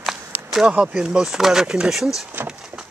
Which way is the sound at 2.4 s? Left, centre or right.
Right.